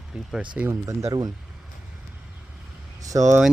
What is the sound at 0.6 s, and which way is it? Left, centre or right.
Speech, right.